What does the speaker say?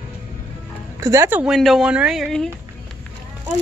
Because that's a window one, right? Right here.